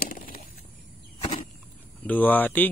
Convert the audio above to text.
2, 3.